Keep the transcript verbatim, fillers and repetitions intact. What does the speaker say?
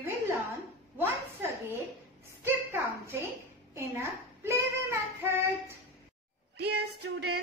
We will learn once again skip counting in a playway method. Dear students,